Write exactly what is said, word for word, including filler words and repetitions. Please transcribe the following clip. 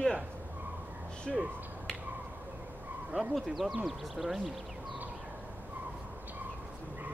Пять, шесть. Работай в одной стороне.